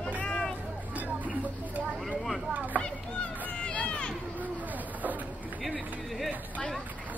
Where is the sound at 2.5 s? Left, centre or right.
Right.